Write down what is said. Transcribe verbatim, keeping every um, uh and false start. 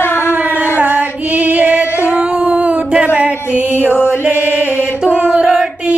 लागी तू उठ बैठी ओले तू रोटी।